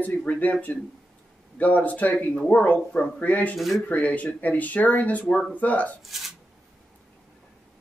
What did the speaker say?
Redemption. God is taking the world from creation to new creation, and He's sharing this work with us.